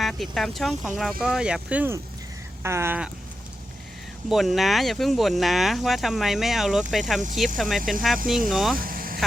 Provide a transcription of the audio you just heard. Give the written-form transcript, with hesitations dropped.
ติดตามช่องของเราก็อย่าเพิ่ง บ่นนะ อย่าเพิ่งบ่นนะ ว่าทำไมไม่เอารถไปทำคลิปทำไมเป็นภาพนิ่งเนาะค่ะ